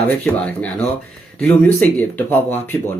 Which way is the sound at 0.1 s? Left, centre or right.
Centre.